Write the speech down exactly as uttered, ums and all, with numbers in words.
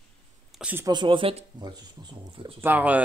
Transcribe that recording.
Suspension refaite? Ouais, suspension refaite. Par...